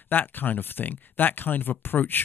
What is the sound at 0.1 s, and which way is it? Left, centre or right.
Speech, left.